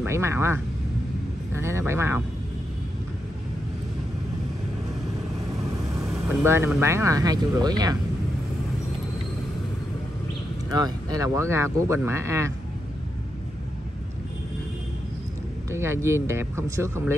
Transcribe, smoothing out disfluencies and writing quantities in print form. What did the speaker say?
Bảy màu ha. Thấy nó bảy màu. Bình B này mình bán là 2,5 triệu nha. Rồi, đây là quả ga của bình mã A. Trái ga zin đẹp, không xước không lý.